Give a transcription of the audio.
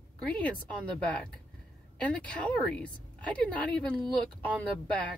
Ingredients on the back and the calories. I did not even look on the back.